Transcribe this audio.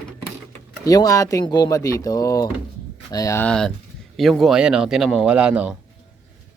Yung ating goma dito. Ayan. Yung goma, ayan oh, tingnan mo, wala na oh.